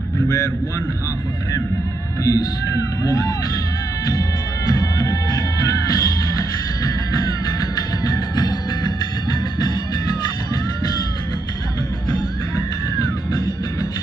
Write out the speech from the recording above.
Where one half of him is woman.